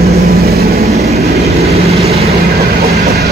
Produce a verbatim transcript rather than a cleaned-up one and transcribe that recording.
(no speech)